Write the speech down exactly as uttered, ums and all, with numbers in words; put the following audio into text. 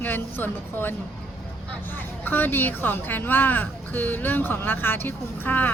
เงินส่วนบุคคล ข้อดีของ Canva คือเรื่องของราคาที่คุ้มค่า